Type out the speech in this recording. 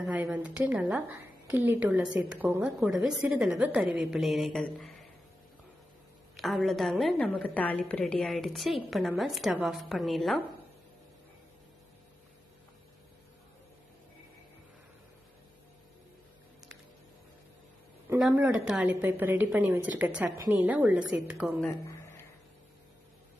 மிளகாய் வந்துட்டு நல்லா கிள்ளிட்டு உள்ள சேர்த்துக்கோங்க. கூடவே சிறிதளவு கறிவேப்பிலை இலைகள். அவ்வளோதாங்க, நமக்கு தாளிப்பு ரெடி ஆயிடுச்சு. இப்போ நம்ம ஸ்டவ் ஆஃப் பண்ணிடலாம். நம்மளோட தாளிப்பை இப்போ ரெடி பண்ணி வச்சிருக்க சட்னியில் உள்ள சேர்த்துக்கோங்க.